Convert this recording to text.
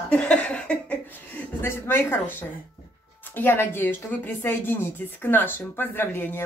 Значит, мои хорошие, я надеюсь, что вы присоединитесь к нашим поздравлениям.